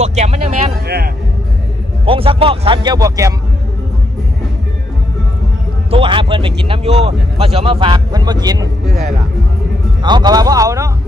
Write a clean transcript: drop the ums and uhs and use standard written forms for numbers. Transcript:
วกแกมมันยังแมน ผงซักฟอกสามเกลียวบวกแกม โทรหาเพิ่นไปกินน้ำอยู่ ว่าสิเอามาฝาก เพิ่นบ่กิน ที่ไหนล่ะ เอาก็ว่าบ่เอาเนาะ